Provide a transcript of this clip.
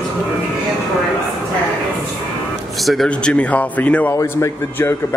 Anthrax attacks. See, there's Jimmy Hoffa. You know, I always make the joke about